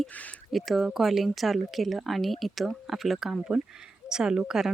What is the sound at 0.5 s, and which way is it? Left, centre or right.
Speech, centre.